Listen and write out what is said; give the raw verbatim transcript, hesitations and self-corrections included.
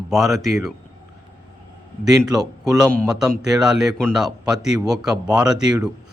భారతీయులు. దీంట్లో కులం, మతం తేడా లేకుండా ప్రతి ఒక్క భారతీయుడు.